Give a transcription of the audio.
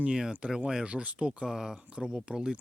Триває жорстока кровопролитна.